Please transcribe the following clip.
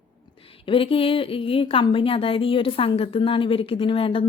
ഇവർക്ക് ഈ കമ്പനി, അതായത് ഈ ഒരു സംഘത്തു നിന്നാണ് ഇവർക്ക് ഇതിന് വേണ്ട.